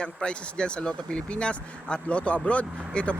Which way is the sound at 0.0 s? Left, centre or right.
Left.